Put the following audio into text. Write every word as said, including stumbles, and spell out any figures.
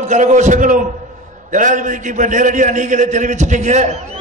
கரகோஷங்களும் ஜனாதிபதிக்கு இப்ப நேரடியா நீங்களே தெரிவிச்சிட்டீங்க.